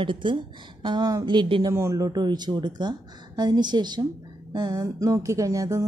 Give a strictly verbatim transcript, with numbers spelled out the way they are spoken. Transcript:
എടുത്ത് ആ ലിഡിന്റെ മുകളിലോട്ട് ഒഴിച്ചു കൊടുക്കുക. അതിനുശേഷം നോക്കിക്കഴിഞ്ഞാൽ അതൊന്ന്.